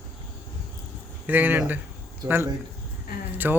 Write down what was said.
ഇതെങ്ങനെയുണ്ട്? Chocolate.